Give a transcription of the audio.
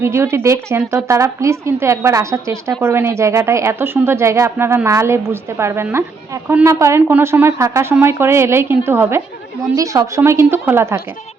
ভিডিওটি দেখছেন তো তারা প্লিজ কিন্তু একবার আসার চেষ্টা করবেন এই জায়গাটায়। এত সুন্দর জায়গা, আপনারা না এলে বুঝতে পারবেন না। এখন না পারেন কোনো সময় ফাঁকা সময় করে এলেই কিন্তু হবে। মন্দির সবসময় কিন্তু খোলা থাকে।